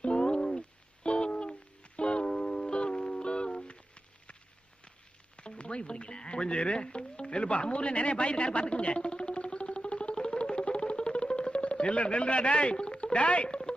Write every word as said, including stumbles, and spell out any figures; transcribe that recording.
Dubai போறீங்களா? கொஞ்சம் இரு, நில்லுப்பா. நம்ம ஊர்ல நிறைய பாய் இருக்காரு, பாத்துக்கோங்க. நில்லு நில்லுடா டேய் டேய்.